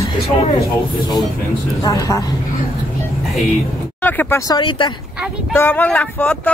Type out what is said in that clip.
His whole defense is that, hey. Lo que pasó ahorita. Tomamos la foto.